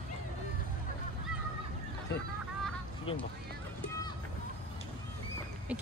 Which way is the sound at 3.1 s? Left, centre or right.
Centre.